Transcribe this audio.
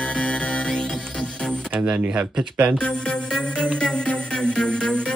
And then you have pitch bend.